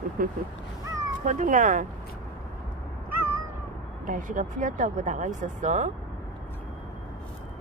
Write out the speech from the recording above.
호둥아, 날씨가 풀렸다고 나와 있었어?